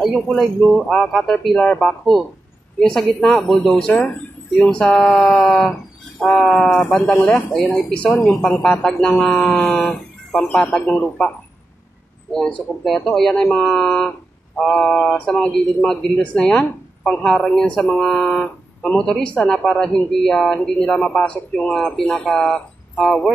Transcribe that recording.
Yung kulay blue, Caterpillar backhoe. Yung sa gitna, bulldozer. Yung sa bandang left, ayan ay pison, yung pampatag ng lupa. Ayan, so kumpleto. Ayan ay mga sa mga gilid, mga grills na yan. Pangharang yan sa mga motorista na para hindi nila mapasok yung pinaka.